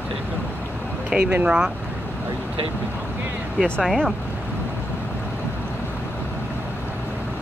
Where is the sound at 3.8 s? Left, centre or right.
Centre.